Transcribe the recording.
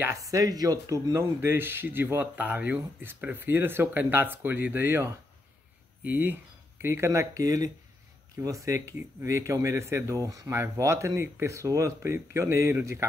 Dia 6 de outubro, não deixe de votar, viu? Prefira seu candidato escolhido aí, ó. E clica naquele que você vê que é o merecedor. Mas vota em pessoas pioneiros de